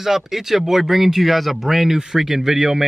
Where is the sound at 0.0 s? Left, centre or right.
Centre.